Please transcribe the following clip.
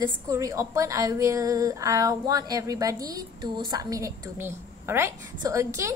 The school reopen, I want everybody to submit it to me. Alright. So again,